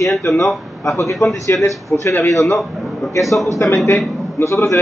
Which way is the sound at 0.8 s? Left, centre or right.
Left.